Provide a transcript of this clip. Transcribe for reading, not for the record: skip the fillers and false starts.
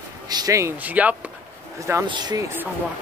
Exchange, yup. It's down the street, so I'm walking.